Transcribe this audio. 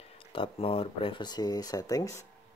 Tap more privacy settings.